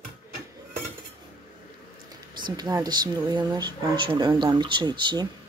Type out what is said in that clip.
Bizimkiler de şimdi uyanır. Ben şöyle önden bir çay içeyim.